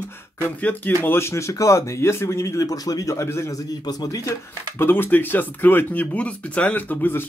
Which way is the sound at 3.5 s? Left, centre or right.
Left.